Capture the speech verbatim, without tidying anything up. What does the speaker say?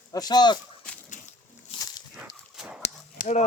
দর্শক।